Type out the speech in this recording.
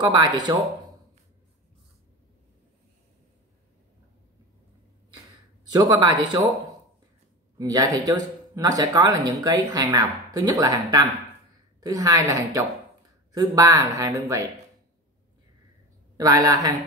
Có 3 chữ số. Số có 3 chữ số. Vậy thì nó sẽ có là những cái hàng nào? Thứ nhất là hàng trăm, thứ hai là hàng chục, thứ ba là hàng đơn vị. Vậy là hàng.